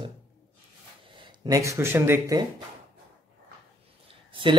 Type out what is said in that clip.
Next question देखते हैं।